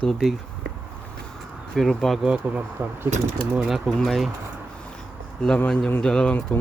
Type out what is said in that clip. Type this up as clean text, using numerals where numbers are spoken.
Tubig. Pero bago ako mag-pump, checkin ko muna kung may laman yung dalawang.